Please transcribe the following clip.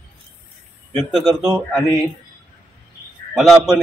व्यक्त करतो आणि मला आपण.